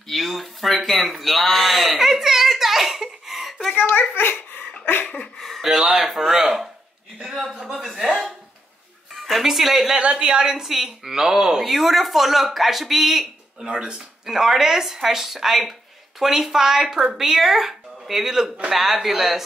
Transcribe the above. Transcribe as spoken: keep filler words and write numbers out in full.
You freaking lying. It's hair dye. Look at my face. You're lying for real. You did it on top of his head? Let me see. Let, let, let the audience see. No. Beautiful. Look, I should be an artist. An artist. I, sh I twenty-five per beer. Baby look fabulous.